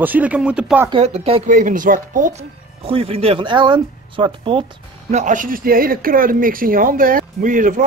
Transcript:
Basilicum moeten pakken. Dan kijken we even in de zwarte pot. Goeie vriendin van Ellen, zwarte pot. Nou, als je dus die hele kruidenmix in je handen hebt, moet je er vooral